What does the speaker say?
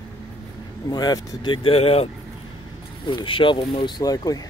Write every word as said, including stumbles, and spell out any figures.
I'm gonna have to dig that out with a shovel most likely.